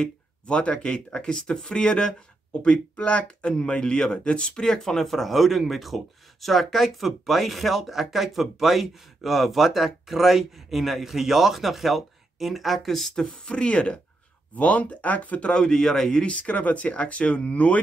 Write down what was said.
Wat ek het. Ek is tevrede op die plek in my lewe. Dit spreek van 'n verhouding met God. So ek kyk verby geld, ek kyk verby wat ek kry en ek gejaag na geld en ek is tevrede, want ek vertrou die Here. Hierdie skrif wat sê ek sal jou nooit